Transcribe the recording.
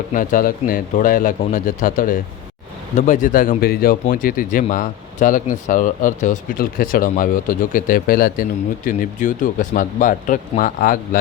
ટ્રકના ચાલકને ઢોળાયેલા ઘઉંના જથ્થા તળે દબાઈ જતા ગંભીર ઇજાઓ પહોંચી હતી, જેમાં ચાલકને સારવાર અર્થે હોસ્પિટલ ખસેડવામાં આવ્યો હતો. જોકે તે પહેલાં તેનું મૃત્યુ નીપજ્યું હતું. અકસ્માત બાદ ટ્રકમાં આગ.